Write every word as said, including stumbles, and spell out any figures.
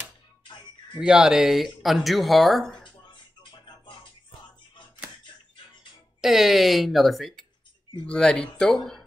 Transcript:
We got a Andujar. Another fake. Vladito.